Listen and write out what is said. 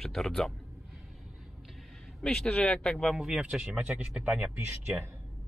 Czy to rdzą. Myślę, że jak tak wam mówiłem wcześniej, macie jakieś pytania, piszcie.